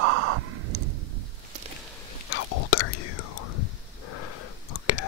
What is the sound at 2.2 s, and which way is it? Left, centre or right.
Whispering, left.